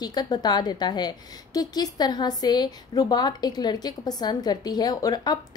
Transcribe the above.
हकीकत बता देता है कि किस तरह से रुबाब एक लड़के को पसंद करती है और अब।